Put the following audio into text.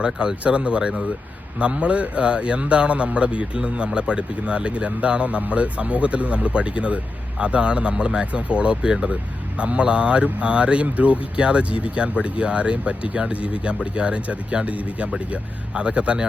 Culture എന്ന് പറയുന്നത് നമ്മൾ എന്താണോ നമ്മുടെ വീട്ടിൽ നിന്ന് നമ്മളെ പഠിപ്പിക്കുന്നത്, അല്ലെങ്കിൽ എന്താണോ നമ്മൾ സമൂഹത്തിൽ നിന്ന് നമ്മൾ പഠിക്കുന്നത്, അതാണ് നമ്മൾ maximum follow up ചെയ്യേണ്ടത്. നമ്മളാരും ആരെയും ദ്രോഹിക്കാതെ ജീവിക്കാൻ പഠിക്കുക, ആരെയും പറ്റിക്കാണ്ട് ജീവിക്കാൻ പഠിക്കുക, ആരെയും ചതിക്കാണ്ട് ജീവിക്കാൻ പഠിക്കുക. അതൊക്കെ തന്നെയാണ്.